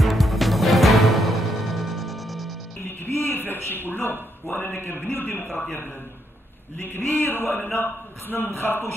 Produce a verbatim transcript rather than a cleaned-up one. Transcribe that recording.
اللي كبير في هذا الشيء كله هو اننا كنبنيو الديمقراطية في بلادنا. اللي كبير هو اننا خصنا ننخرطوا.